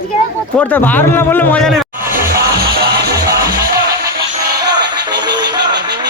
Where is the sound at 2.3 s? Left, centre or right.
Right.